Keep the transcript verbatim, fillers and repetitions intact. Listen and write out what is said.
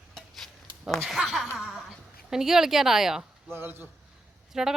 ഓ, എനിക്ക് കളിക്കാനായോ? എന്നാ കളിച്ചു. ഇച്ചിരൂടെ.